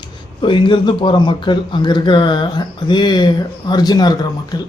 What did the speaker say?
இப்போ இங்கேருந்து போகிற மக்கள், அங்கே இருக்கிற அதே ஆரிஜினாக இருக்கிற மக்கள்.